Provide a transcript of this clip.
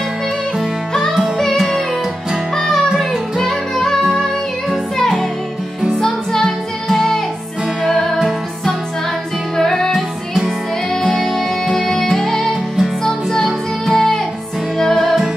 Me happy. I remember you say sometimes it lasts in love, but sometimes it hurts instead. Sometimes it lasts in love.